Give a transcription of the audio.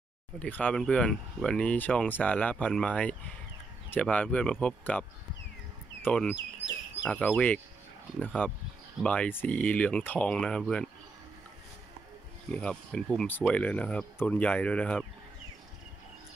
สวัสดีครับเพื่อนๆวันนี้ช่องสาระพันไม้ จะพาเพื่อนมาพบกับ ต้น อากาเวกนะครับใบสีเหลืองทองนะครับเพื่อน นี่ครับเป็นพุ่มสวยเลยนะครับต้นใหญ่ด้วยนะครับ